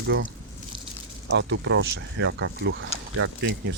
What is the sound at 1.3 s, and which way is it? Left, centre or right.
Speech, right.